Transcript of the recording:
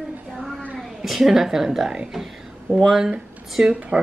You're not gonna die. 1, 2 partial.